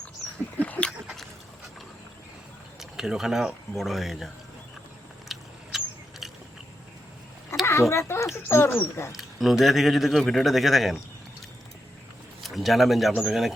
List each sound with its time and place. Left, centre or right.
0.6 s a sound: centre
2.9 s speech: centre
5.3 s biting: centre
7.6 s speech: left
9.1 s speech: centre
12.4 s speech: centre